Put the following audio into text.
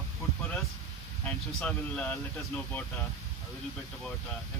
Food for us, and Susa will let us know about a little bit about.